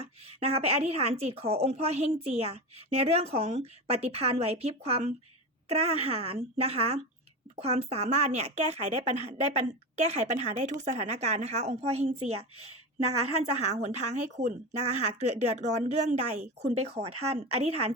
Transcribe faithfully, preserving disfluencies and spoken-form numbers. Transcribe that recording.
นะคะ ไปอธิษฐานจิตขอองค์พ่อเฮ่งเจีย ในเรื่องของปฏิภาณไหวพริบความ กล้าหาญนะคะ ความสามารถเนี่ยแก้ไขได้ปัญหาได้ปัญแก้ไขปัญหาได้ทุกสถานการณ์นะคะ องค์พ่อเฮ่งเจีย นะคะ ท่านจะหาหนทางให้คุณนะคะ หากเดือดร้อนเรื่องใด คุณไปขอท่าน อธิษฐาน